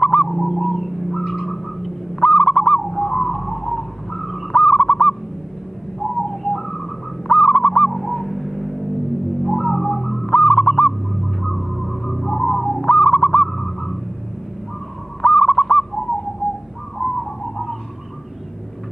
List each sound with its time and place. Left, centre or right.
0.2 s bird: centre
2.2 s owl: centre
2.7 s bird: centre
9.4 s owl: centre
15.2 s owl: centre
17.0 s bird: centre